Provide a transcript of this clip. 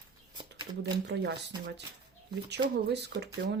Тут будемо прояснювати. Від чого ви, скорпіони,